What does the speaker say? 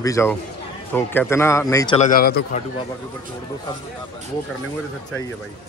भी जाओ तो कहते ना नहीं चला जा रहा तो खाटू बाबा के ऊपर छोड़ दो, सब वो कर लेंगे, तो सच्चाई है भाई।